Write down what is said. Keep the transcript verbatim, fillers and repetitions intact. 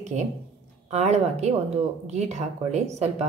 ಆಳವಾಗಿ ಒಂದು ಗೀಟ್ ಹಾಕ್ಕೊಳ್ಳಿ ಸ್ವಲ್ಪ.